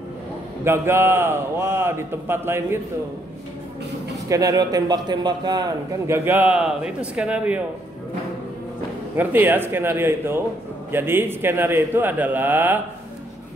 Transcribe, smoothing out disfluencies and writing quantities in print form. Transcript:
Gagal, wah di tempat lain gitu. Skenario tembak-tembakan kan gagal, itu skenario. Ngerti ya skenario itu? Jadi skenario itu adalah